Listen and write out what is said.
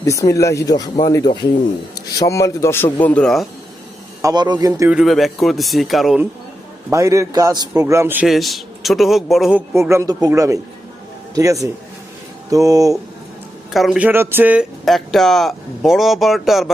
বিসমিল্লাহির রহমানির রহিম। সম্মানিত দর্শক বন্ধুরা, আবারও কিন্তু ইউটিউবে ব্যাক করতেছি, কারণ বাইরের কাজ প্রোগ্রাম শেষ। ছোট হোক বড় হোক, প্রোগ্রাম তো প্রোগ্রামই, ঠিক আছে? তো কারণ বিষয়টা হচ্ছে একটা বড় অপারেটর।